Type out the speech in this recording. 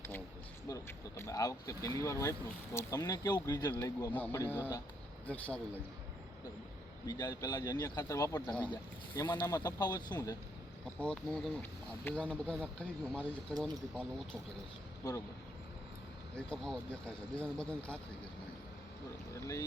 બરોબર. તો તમે આ વખતે પહેલી વાર વાપર્યું તો તમને કેવું રિઝલ્ટ લાગ્યું આ મગફળી જોતા? રિઝલ્ટ સારું લાગ્યું. બરોબર. બીજા પહેલાં જે અન્ય ખાતર વાપરતા બીજા, એમાં ને આમાં તફાવત શું છે? તફાવતમાં હું તમે આ બીજાને બધાને કરી ગયું, મારે જે કર્યો નથી, પાલો ઓછો કર્યો છે. એ તફાવત દેખાય છે. બીજાને બધાને ખાખરી ગઈ છે. બરોબર, એટલે.